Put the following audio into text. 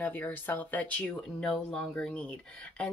Of yourself that you no longer need. And